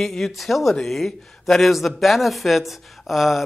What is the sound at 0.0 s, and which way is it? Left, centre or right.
Speech, centre.